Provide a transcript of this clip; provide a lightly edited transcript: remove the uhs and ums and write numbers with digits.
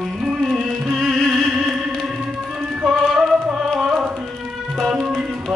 每日阵苦打拼，等你。